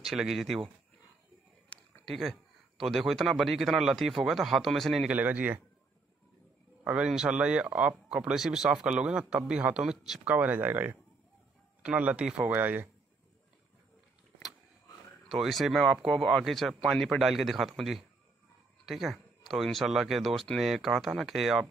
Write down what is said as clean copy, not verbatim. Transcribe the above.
अच्छी लगी जी थी वो, ठीक है। तो देखो इतना बारीक, इतना लतीफ़ होगा तो हाथों में से नहीं निकलेगा जी ये। अगर इंशाल्लाह ये आप कपड़े से भी साफ़ कर लोगे ना तब भी हाथों में चिपका हुआ रह जाएगा ये, इतना लतीफ़ हो गया ये। तो इसे मैं आपको अब आगे पानी पर डाल के दिखाता हूँ जी, ठीक है। तो इंशाल्लाह के दोस्त ने कहा था ना कि आप।